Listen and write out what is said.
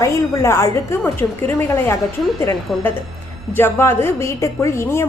அறையில் உள்ள அழுக்கு மற்றும் கிருமிகளை அகற்றும் திறன் கொண்டது. ஜவ்வாது வீட்டுக்குள் இனிய.